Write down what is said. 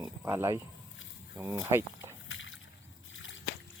Palay, yung height.